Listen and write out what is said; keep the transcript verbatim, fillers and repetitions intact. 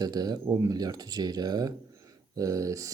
Də on milyard hüceyrə e,